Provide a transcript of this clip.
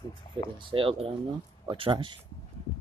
It's for sale, but I don't know. Or trash.